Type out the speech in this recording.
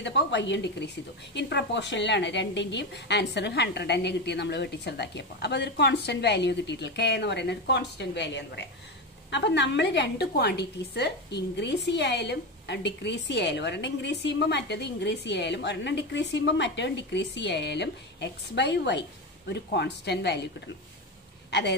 ചെയ്തപ്പോൾ വൈയും ഡിക്രീസ് ചെയ്തു. ഇൻ പ്രൊപ്പോർഷനിലാണ് രണ്ടിന്റെയും ആൻസർ 100 തന്നെ കിട്ടിയത് നമ്മൾ വെട്ടിച്ചെറുതാക്കിയപ്പോൾ. അപ്പോൾ അതൊരു കോൺസ്റ്റന്റ് വാല്യൂ കിട്ടിയിട്ടുള്ള കെ എന്ന് പറയുന്ന ഒരു കോൺസ്റ്റന്റ് വാല്യൂ എന്ന് പറയാം. അപ്പൊ നമ്മൾ രണ്ട് ക്വാണ്ടിറ്റീസ് ഇൻക്രീസ് ചെയ്യായാലും ഡിക്രീസ് ചെയ്യായാലും, ഒരെണ്ണം ഇൻക്രീസ് ചെയ്യുമ്പോൾ മറ്റത് ഇൻക്രീസ് ചെയ്യായാലും, ഒരെണ്ണം ഡിക്രീസ് ചെയ്യുമ്പോൾ മറ്റതും ഡിക്രീസ് ചെയ്യായാലും X by Y ഒരു കോൺസ്റ്റന്റ് വാല്യൂ കിട്ടണം. അതായത്